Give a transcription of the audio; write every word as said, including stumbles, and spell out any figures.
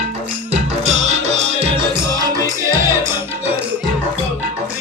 నారాయణ స్వామికే బంగారు పుష్పం.